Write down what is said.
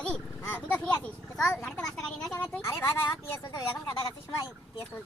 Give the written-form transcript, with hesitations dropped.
হ্যাঁ, তুই তো ফিরে আছিস, তো চল ঝাড়িতে 5 টাকা নিয়ে আসি আমার তুই। আরে ভাই ভাই, আমার পিএস চলতে হবে এখন, কাটাকাটির সময় পিএস চলতে।